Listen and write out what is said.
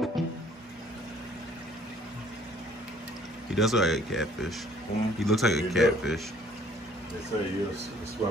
He does look like a catfish. He looks like a catfish. They say you're a.